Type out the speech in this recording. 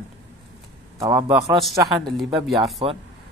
طبعا باخرات الشحن اللي ما بيعرفون.